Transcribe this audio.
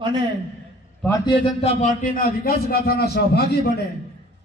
અને ભારતીય જનતા પાર્ટીના વિકાસ ગાથાના સહભાગી બને.